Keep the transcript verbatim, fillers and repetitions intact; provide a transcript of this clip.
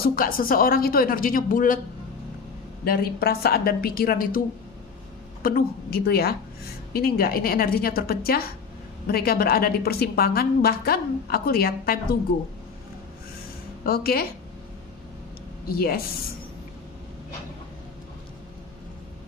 Suka seseorang itu energinya bulat, dari perasaan dan pikiran itu penuh gitu ya. Ini enggak, ini energinya terpecah. Mereka berada di persimpangan, bahkan aku lihat time to go. Oke. Yes.